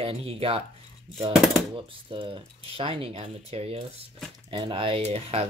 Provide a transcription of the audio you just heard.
And he got the, the Shining Amaterios, and I have